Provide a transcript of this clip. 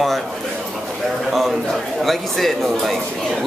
Like you said though, like.